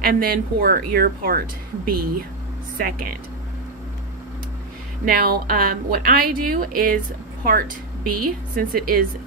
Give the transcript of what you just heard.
And then pour your part B second. Now, what I do is part B, since it is